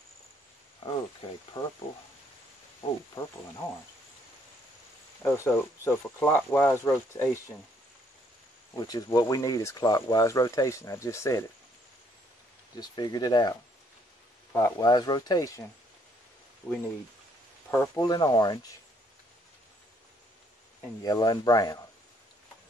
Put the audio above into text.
Okay, purple. Oh, purple and orange. Oh, so for clockwise rotation, which is what we need is clockwise rotation. I just said it. Just figured it out. Clockwise rotation, we need purple and orange and yellow and brown.